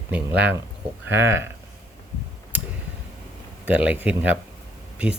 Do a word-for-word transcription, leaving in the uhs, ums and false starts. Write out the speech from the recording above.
หนึ่งล่าง หกห้า เกิดอะไรขึ้นครับ พี่